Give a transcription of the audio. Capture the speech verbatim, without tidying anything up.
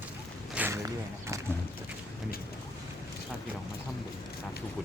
ลงเรื่อยๆนะครับ วันนี้ พาพี่น้องมาทำบุญสาธุบุญ